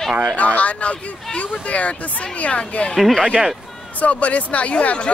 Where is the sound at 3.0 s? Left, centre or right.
Centre.